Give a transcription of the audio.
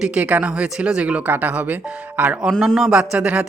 Cake আনা হয়েছিল যেগুলো কাটা হবে। আর অন্যান্য বাচ্চাদের হাতে।